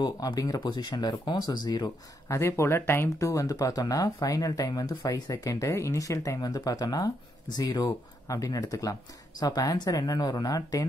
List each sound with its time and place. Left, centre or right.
0.0 s speech: left
2.2 s speech: left